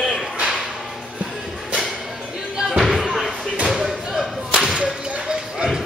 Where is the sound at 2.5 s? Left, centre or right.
Right.